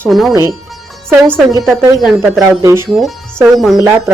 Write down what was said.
सोनवणे, सौ संगीताताई गणपतराव देशमुख, सौ मंगला.